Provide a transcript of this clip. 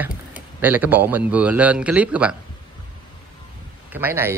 Đây là cái bộ mình vừa lên cái clip các bạn. Cái máy này.